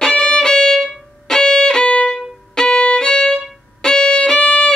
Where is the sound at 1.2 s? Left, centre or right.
Centre.